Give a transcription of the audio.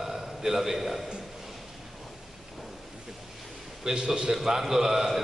Della vela. Questo osservando la